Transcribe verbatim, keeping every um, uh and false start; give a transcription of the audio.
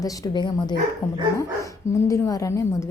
ಆದಷ್ಟು ಬೇಗ ಮದುವೆ ಇಟ್ಕೊಂಬಿಡೋಣ. ಮುಂದಿನ ವಾರನೇ ಮದುವೆ.